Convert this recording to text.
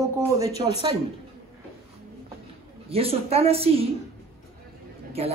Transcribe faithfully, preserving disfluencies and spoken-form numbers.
Poco, de hecho, Alzheimer. Y eso es tan así que a la